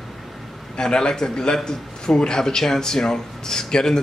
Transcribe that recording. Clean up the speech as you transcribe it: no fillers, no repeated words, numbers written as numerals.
And I like to let the food have a chance, you know, get in the